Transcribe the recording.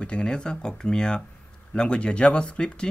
Kuitengeneza kwa kutumia language ya JavaScript.